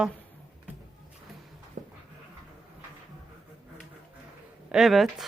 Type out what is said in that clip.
Evet.